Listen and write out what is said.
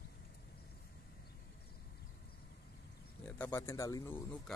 Já tá batendo ali no carro.